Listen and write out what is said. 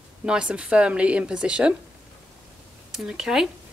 Nice and firmly in position. Okay.